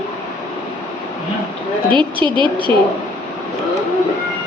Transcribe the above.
দিচ্ছি দিচ্ছি।